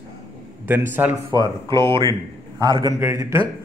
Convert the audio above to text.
Then sulphur, chlorine, argon കഴിഞ്ഞിട്ട്.